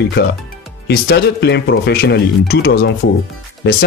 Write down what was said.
Africa. He started playing professionally in 2004, the same.